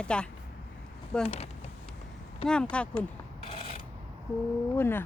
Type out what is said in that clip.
จ้ะ เบิ่ง งามคักพุ้น พุ้นน่ะ